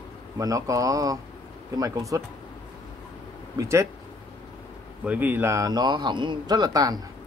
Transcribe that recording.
mà nó có cái mạch công suất bị chết, bởi vì là nó hỏng rất là tàn.